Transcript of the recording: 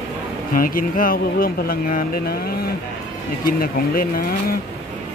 หากินข้าวเพื่อเพิ่มพลังงานด้วยนะ อย่ากินแต่ของเล่นนะ